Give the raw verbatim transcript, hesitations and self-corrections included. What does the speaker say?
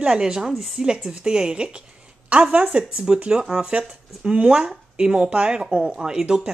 La légende ici, l'activité à Eric. Avant cette petit bout-là, en fait, moi et mon père on, et d'autres